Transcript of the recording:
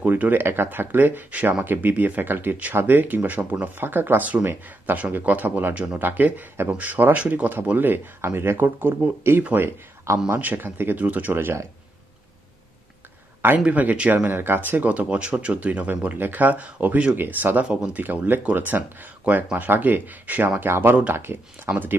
করিডোরে একা থাকলে সে আমাকে বিবিএ ফ্যাকাল্টির ছাদে কিংবা সম্পূর্ণ ফাঁকা ক্লাসরুমে তার সঙ্গে কথা বলার জন্য ডাকে এবং সরাসরি কথা বললে আমি রেকর্ড করব এই ভয়ে আম্মান সেখান থেকে দ্রুত চলে যায়। আইন বিভাগের চেয়ারম্যানের কাছে গত বছর 14 নভেম্বর লেখা অভিযোগে সাদাফ অবন্তিকা উল্লেখ করেছেন, কয়েক মাস আগে সে আমাকে আবারও ডাকে। আমাদের।